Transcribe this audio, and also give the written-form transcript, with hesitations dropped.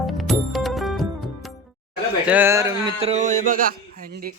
तर मित्र, हे बघा हंडी.